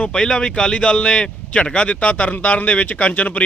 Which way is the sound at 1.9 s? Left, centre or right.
Left.